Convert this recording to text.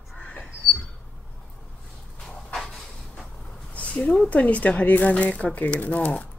素人にして針金掛けの。